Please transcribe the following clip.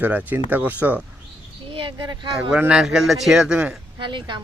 চিন্তা করছো? কি একবারে খাওয়া একবার নারকেলটা ছেড়ে তুমি খালি কাম।